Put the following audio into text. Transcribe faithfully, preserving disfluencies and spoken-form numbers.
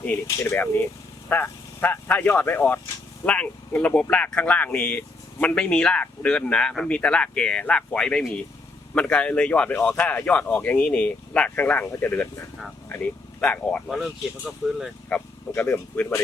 นี่นี่เป็นแบบนี้ ถ้าถ้าถ้ายอดไม่ออกล่างระบบรากข้างล่างนี่ มันไม่มีรากเดินนะ มันมีแต่รากแก่รากฝอยไม่มี มันก็เลยยอดไม่ออกถ้ายอดออกอย่างนี้นี่รากข้างล่างเขาจะเดินนะ ครับ อันนี้รากอ่อน พอเริ่มฉีดมันก็ฟื้นเลย ครับ มันก็เริ่มฟื้นมา